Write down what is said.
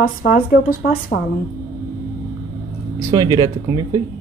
Pais fazem o que outros pais falam. Isso foi indireta comigo, foi?